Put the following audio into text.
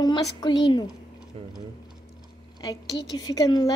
Masculino. Aqui que fica no